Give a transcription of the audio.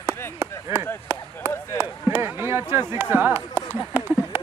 ஏய், நீ அடிச்சா சிக்ஸா?